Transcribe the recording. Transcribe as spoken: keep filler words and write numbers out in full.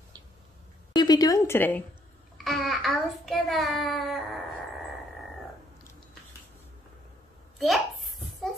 What will you be doing today? Uh, I was gonna dance.